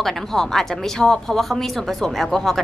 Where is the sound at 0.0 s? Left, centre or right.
Centre.